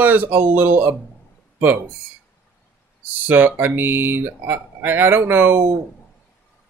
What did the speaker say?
Was a little of both. So, I mean, I don't know.